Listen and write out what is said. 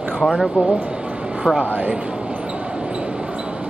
Carnival Pride.